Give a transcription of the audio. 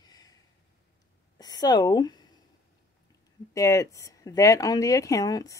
So that's that on the accounts.